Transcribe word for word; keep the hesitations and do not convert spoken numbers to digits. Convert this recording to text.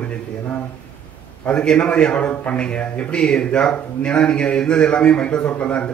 முடிஞ்சிச்சு. ஏன்னா அதுக்கு என்ன மாதிரி ஹார்ட் ஒர்க் பண்ணீங்க, எப்படி ஜாப்? ஏன்னா நீங்கள் இருந்தது எல்லாமே மைக்ரோசாஃப்டில் தான்.